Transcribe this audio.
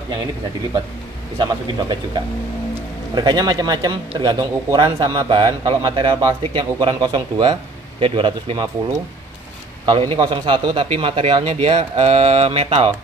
Yang ini bisa dilipat, bisa masukin dompet juga. Harganya macam-macam tergantung ukuran sama bahan. Kalau material plastik yang ukuran 02 dia 250. Kalau ini 01 tapi materialnya dia metal.